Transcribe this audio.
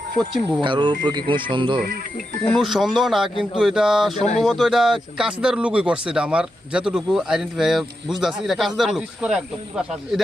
পশ্চিম ভুবন। কারোর উপর কি কোনো সন্দেহ? কোনো সন্দেহ না, কিন্তু এটা সম্ভবত এটা কাছদার লোকই করছে। এটা আমার যতটুকু আইডেন্টিফাই বুঝতেছি, এটা কাছদার লোক। এটা।